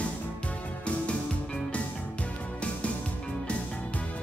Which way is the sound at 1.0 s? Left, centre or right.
Left.